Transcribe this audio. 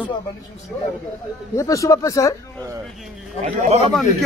Ye mpe so bapesa.